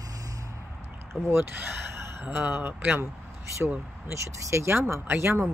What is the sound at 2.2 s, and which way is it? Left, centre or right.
Speech, right.